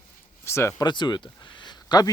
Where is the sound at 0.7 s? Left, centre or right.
Left.